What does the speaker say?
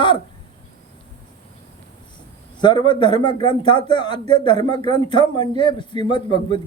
सर्व धर्मग्रंथाचं आद्य धर्मग्रंथ म्हणजे श्रीमद भगवद्गीता.